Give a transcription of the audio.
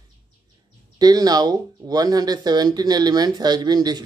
Till now, 117 elements has been